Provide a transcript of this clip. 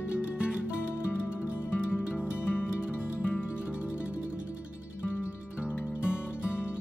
(no speech)